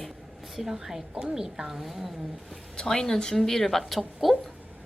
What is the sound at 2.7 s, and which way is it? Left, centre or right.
A woman's voice, centre.